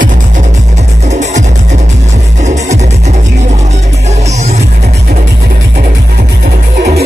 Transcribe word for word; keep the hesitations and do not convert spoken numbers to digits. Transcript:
(no speech)